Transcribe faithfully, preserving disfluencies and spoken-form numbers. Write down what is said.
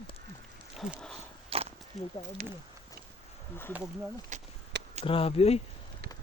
May tao dun ah. Tibag na ano. Grabe ay.